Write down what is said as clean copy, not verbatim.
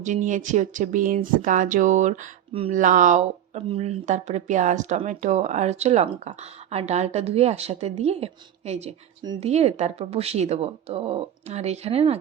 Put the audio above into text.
নিয়েছি হচ্ছে বিনস, গাজর, লাউ, তারপরে পেঁয়াজ, টমেটো আর হচ্ছে লঙ্কা। আর ডালটা ধুয়ে একসাথে দিয়ে এই যে দিয়ে তারপর বসিয়ে দেবো। তো আর এখানে না।